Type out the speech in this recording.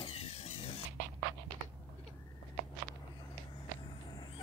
(no speech)